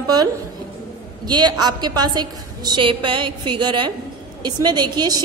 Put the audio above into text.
ये आपके पास एक शेप है, एक फिगर है, इसमें देखिए।